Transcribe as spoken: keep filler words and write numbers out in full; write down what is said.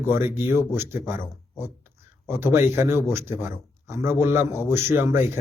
ঘরে গিয়েও বসতে পারো অথবা এখানেও বসতে পারো। আমরা বললাম, অবশ্যই আমরা এখানে।